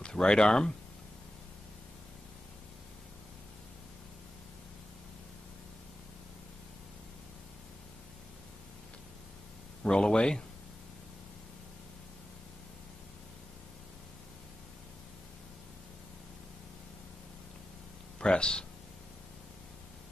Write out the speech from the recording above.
With right arm. Roll away. Press.